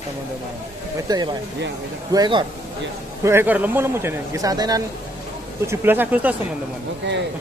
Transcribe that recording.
Teman-teman. Wedok ya, Pak? Iya, wedok. Dua ekor? Iya. Dua ekor lemu-lemu jane. Nggih satenan 17 Agustus, teman-teman. Oke.